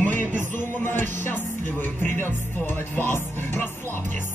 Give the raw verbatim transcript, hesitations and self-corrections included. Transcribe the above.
Мы безумно счастливы приветствовать вас. Расслабьтесь.